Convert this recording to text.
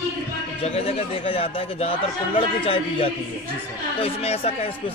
जगह जगह देखा जाता है कि ज़्यादातर कुल्हड़ की चाय पी जाती है। जी सर। तो इसमें ऐसा क्या स्पेशल?